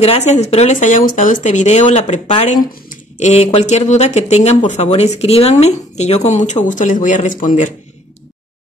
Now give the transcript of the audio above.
Gracias, espero les haya gustado este video, la preparen. Cualquier duda que tengan, por favor escríbanme, que yo con mucho gusto les voy a responder.